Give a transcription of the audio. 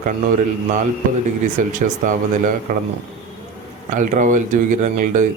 കണ്ണൂരിൽ 40 degree Celsius താപനില കടന്നു. അൾട്രാവയലറ്റ് വികിരണങ്ങളുടെ